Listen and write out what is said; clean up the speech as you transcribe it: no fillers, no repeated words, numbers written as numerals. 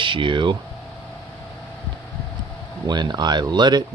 Issue when I let it